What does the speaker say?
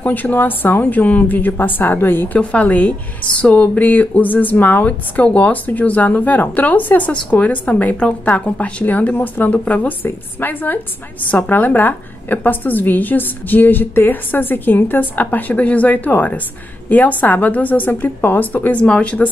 Continuação de um vídeo passado aí que eu falei sobre os esmaltes que eu gosto de usar no verão. Trouxe essas cores também para estar compartilhando e mostrando para vocês. Mas antes, só para lembrar, eu posto os vídeos dias de terças e quintas a partir das 18 horas. E aos sábados eu sempre posto o esmalte da